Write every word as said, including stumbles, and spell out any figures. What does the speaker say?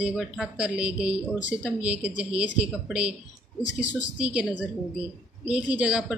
ज़ेवर ठग कर ले गई और सितम ये कि जहेज़ के कपड़े उसकी सुस्ती के नज़र हो गए। एक ही जगह पर।